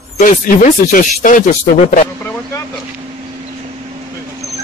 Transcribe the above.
То есть и вы сейчас считаете, что вы провокатор?